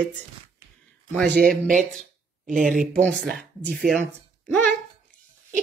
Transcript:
Moi, j'ai mettre les réponses là, différentes. Non, hein?